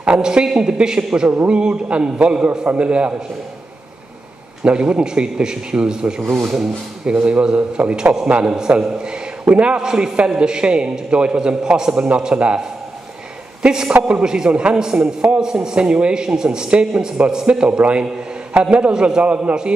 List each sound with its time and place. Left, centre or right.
0.0 s a woman's voice: right
4.6 s a man's voice: right